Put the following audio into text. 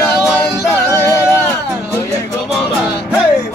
Guantanamera, oye cómo va. Hey.